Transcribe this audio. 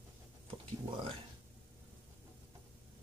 Funky Y.